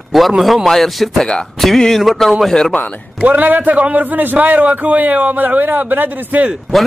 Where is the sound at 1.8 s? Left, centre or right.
Centre.